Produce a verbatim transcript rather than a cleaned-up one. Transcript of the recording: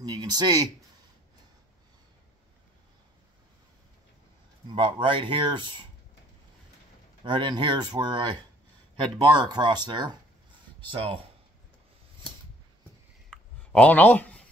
And you can see about right here's, right in here's where I had the bar across there. So, all in all,